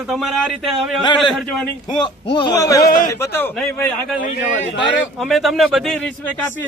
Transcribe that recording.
તમારે આ રીતે હવે ના, એટલે ખર્ચવાની. હું હવે બતાવો. નહીં ભાઈ, આગળ નહીં જવાની. અમે તમને બધી રિસ્પેક્ટ આપીએ.